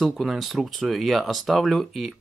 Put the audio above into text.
Ссылку на инструкцию я оставлю и